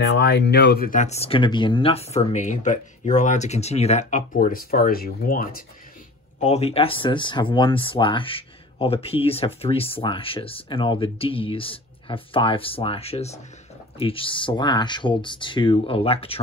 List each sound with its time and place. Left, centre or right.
0.0 s speech: left